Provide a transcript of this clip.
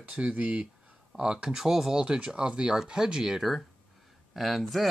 To the control voltage of the arpeggiator, and